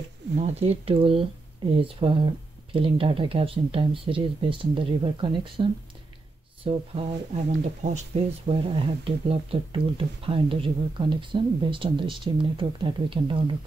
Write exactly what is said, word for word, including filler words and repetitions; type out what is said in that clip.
Nadir tool is for filling data gaps in time series based on the river connection. So far I'm on the first page where I have developed the tool to find the river connection based on the stream network that we can download.